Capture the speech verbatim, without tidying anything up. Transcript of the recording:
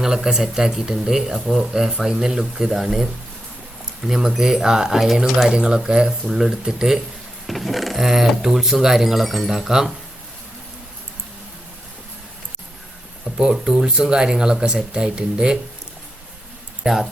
കാര്യങ്ങളൊക്കെ സെറ്റാക്കിയിട്ടുണ്ട്. അപ്പോൾ final look ഇതാണ്. ഇനി നമുക്ക് അയണും കാര്യങ്ങളൊക്കെ ഫുള്ള് എടുത്തിട്ട് ടൂൾസും കാര്യങ്ങളൊക്കെ ഉണ്ടാക്കാം. അപ്പോൾ ടൂൾസും കാര്യങ്ങളൊക്കെ സെറ്റായിട്ടുണ്ട്.